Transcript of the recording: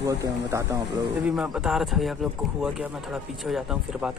हुआ क्या मैं बताता हूँ आप लोग। अभी मैं बता रहा था आप लोग को हुआ क्या, मैं थोड़ा पीछे हो जाता हूँ फिर बात।